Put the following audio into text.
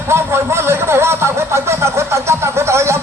ความปล่อยพ่อเลยก็บอกว่าต่างคนต่างเจ้าต่างคนต่างจับต่างคนต่างพยายาม